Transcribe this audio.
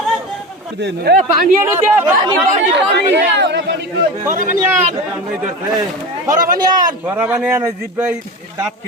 পানি এনে দে, পানি পানি পানি। খরা বানিয়ান জিব্বাই দাঁত।